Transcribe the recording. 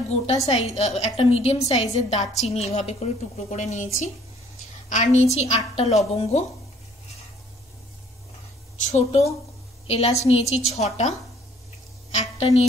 গোটা সাইজ, একটা মিডিয়াম সাইজের দারচিনি এভাবে করে টুকরো করে নিয়েছি। আর নিয়েছি 8টা লবঙ্গ, ছোট এলাচ নিয়েছি 6টা, একটা নিয়ে।